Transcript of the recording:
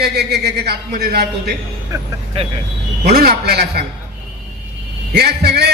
एक एक एक एक एक आतमध्ये जात होते. म्हणून आपल्याला सांगतो, या सगळे.